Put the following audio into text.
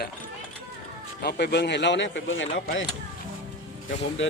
เอาไปเบิ้งให้เราเนี่ยไปเบิ้งให้เราไป เดี๋ยวผมเดิน